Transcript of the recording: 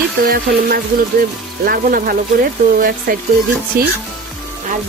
তো এখন মাছগুলোকে লাড়বো না ভালো করে, তো এক সাইড করে দিচ্ছি। আর